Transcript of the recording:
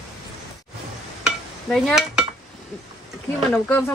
Đây nhá. Khi mà nấu cơm xong.